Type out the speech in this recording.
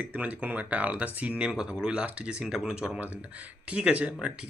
দেখতে পারেন যে কোনো একটা আলাদা সিন নিয়ে আমি কথা বলবো। ওই লাস্টে যে সিনটা বললাম, চরমারা সিনটা ঠিক আছে, মানে ঠিক।